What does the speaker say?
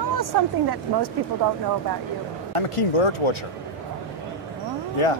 Tell us something that most people don't know about you. I'm a keen bird watcher. Oh. Yeah.